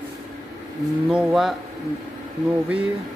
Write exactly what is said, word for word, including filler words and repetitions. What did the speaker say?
Nova Novi.